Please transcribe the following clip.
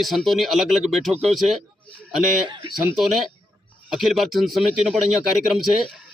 સંતોની અલગ અલગ બેઠકો છે અને સંતોને અખિલ ભારત સંત સમિતિનો પણ અહીંયા કાર્યક્રમ છે.